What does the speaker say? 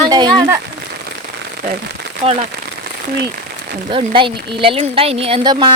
കുളം കുഴി എന്തോ ഉണ്ടായിനി, ഇലെല്ലാം ഉണ്ടായിനി. എന്തോ.